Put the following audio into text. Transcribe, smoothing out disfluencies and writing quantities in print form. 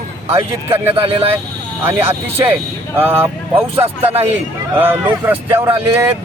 आयोजित करण्यात आलेला आहे आणि अतिशय पाऊस असतानाही लोक रस्त्यावर आलेले आहेत.